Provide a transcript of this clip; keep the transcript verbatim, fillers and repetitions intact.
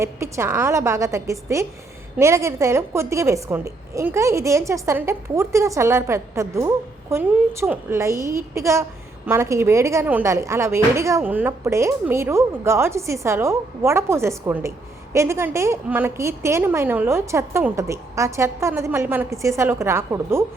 నొప్పి చాలా బాగా తగ్గిస్తే నీలగిరి తైలం కొద్దిగా వేసుకోండి. ఇంకా ఇది ఏం చేస్తారంటే పూర్తిగా చల్లారి పెట్టద్దు, కొంచెం లైట్గా మనకి వేడిగానే ఉండాలి. అలా వేడిగా ఉన్నప్పుడే మీరు గాజు సీసాలో వడపోసేసుకోండి. ఎందుకంటే మనకి తేనె మైనంలో చెత్త ఉంటుంది, ఆ చెత్త అన్నది మళ్ళీ మనకి సీసాలోకి రాకూడదు.